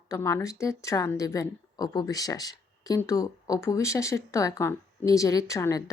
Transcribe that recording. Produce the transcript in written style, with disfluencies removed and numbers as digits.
মানুষদের ত্রাণ দিবেন অপু বিশ্বাস, কিন্তু অপু বিশ্বাসের তো এখন নিজেরই ত্রাণের।